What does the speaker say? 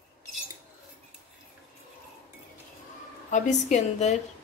अब इसके अंदर